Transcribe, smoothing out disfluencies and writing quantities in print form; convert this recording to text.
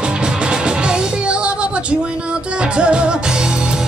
You may be a lover, but you ain't no dancer.